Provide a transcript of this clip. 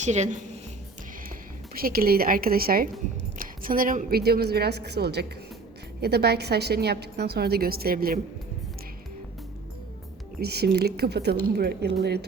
Şirin. Bu şekildeydi arkadaşlar. Sanırım videomuz biraz kısa olacak. Ya da belki saçlarını yaptıktan sonra da gösterebilirim. Şimdilik kapatalım buraları.